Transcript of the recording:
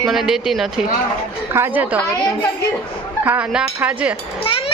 મને દેતી નથી. ખાજે તો હવે તું. ખા ના ખાજે.